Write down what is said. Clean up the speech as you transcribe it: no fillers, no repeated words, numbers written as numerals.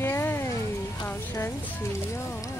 耶，好神奇哟！